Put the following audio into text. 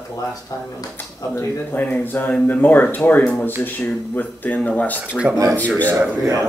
The last time it was updated? The planning and zoning, the moratorium was issued within the last 3 months or so. Yeah.